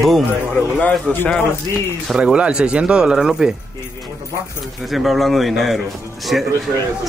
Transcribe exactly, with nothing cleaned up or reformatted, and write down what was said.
Boom. Regular, Regular, seiscientos dólares los pies. Estoy siempre hablando de dinero.